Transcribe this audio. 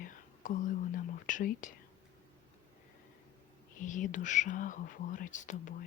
Коли вона мовчить, її душа говорить з тобою.